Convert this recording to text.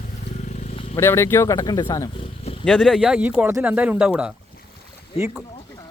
ഇവിടെ എവിടെയൊക്കെയോ കിടക്കുന്നുണ്ട് സാധനം. ഇനി അതിൽ ഈ കുളത്തിൽ എന്തായാലും ഉണ്ടാവൂടാ. ഈ.